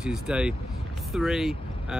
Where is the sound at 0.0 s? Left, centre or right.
Centre.